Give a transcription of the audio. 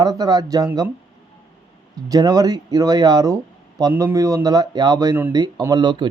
భారత రాజ్యాంగం జనవరి 26, 1950 నుండి అమల్లోకి.